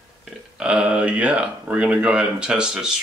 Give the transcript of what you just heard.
Yeah, we're gonna go ahead and test it.